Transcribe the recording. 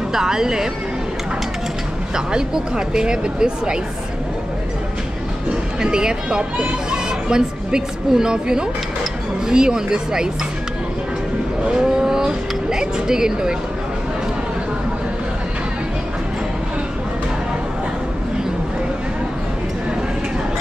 दाल है, दाल को खाते हैं with this rice, and they have topped one big spoon of ghee on this rice. Let's dig into it.